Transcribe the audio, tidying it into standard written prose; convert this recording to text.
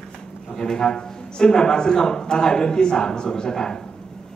โอเคไหมครับ ซึ่งนำมาซึ่งคำท้าทายเรื่องที่ 3 ของส่วนราชการ